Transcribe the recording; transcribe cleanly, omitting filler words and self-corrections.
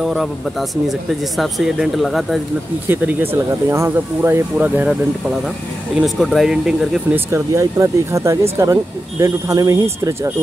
और आप बता नहीं सकते जिस हिसाब से ये डेंट लगा था, जितना तीखे तरीके से लगा था। यहाँ से पूरा ये पूरा गहरा डेंट पड़ा था, लेकिन इसको ड्राई डेंटिंग करके फिनिश कर दिया। इतना तीखा था कि इसका रंग डेंट उठाने में ही स्क्रैच।